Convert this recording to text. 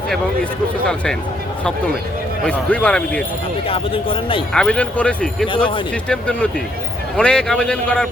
এবং school social science সপ্তমে হয়েছে, দুইবার আমি দিয়েছি। আপনি কি আবেদন করেন নাই? আবেদন করেছি, কিন্তু কেন হয়নি? সিস্টেম দুর্নীতি, অনেক আবেদন করার।